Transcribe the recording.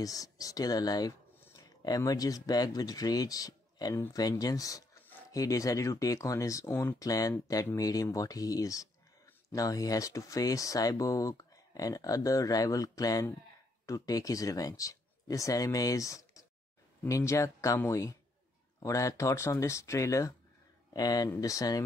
Is still alive, emerges back with rage and vengeance. He decided to take on his own clan that made him what he is. Now he has to face Cyborg and other rival clan to take his revenge. This anime is Ninja Kamui. What are your thoughts on this trailer and this anime?